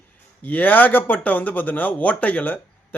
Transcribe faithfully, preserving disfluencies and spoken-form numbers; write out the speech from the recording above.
ஏகப்பட்ட வந்து பார்த்தீங்கன்னா ஓட்டைகளை.